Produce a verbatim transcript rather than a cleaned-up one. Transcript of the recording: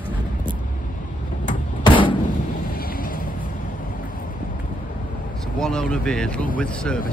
It's a one owner vehicle with service.